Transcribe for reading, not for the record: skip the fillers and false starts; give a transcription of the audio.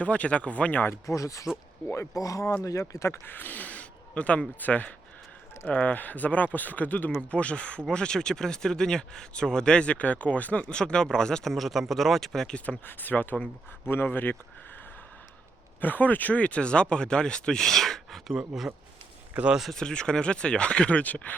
І так вонять, боже, що, ой, погано, як і так. Ну там це. Забрав посилку, йду, думаю, боже, фу, може чи принести людині цього дезіка якогось, ну, щоб не образ, знаєш, там може там подарувати, типу, на якесь там свято, он, був Новий рік. Приходжу, чую, цей запах далі стоїть. Думаю, боже, казала Сердючка, невже це я? Коротше.